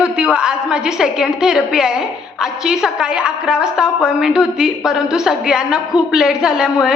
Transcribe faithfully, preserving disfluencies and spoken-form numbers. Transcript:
होती व आज माझी सेकंड थेरपी आहे. आजची सकाळी अकरा वाजता अपॉइंटमेंट होती, परंतु सगळ्यांना खूप लेट झाल्यामुळे.